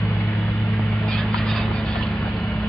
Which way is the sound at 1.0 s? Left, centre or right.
Centre.